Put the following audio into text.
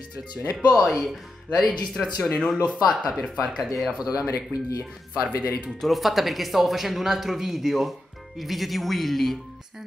E poi la registrazione non l'ho fatta per far cadere la fotocamera e quindi far vedere tutto. L'ho fatta perché stavo facendo un altro video, il video di Willy.